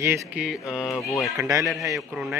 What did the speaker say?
ये इसकी वो है कंडाइलर है, ये कोरोना।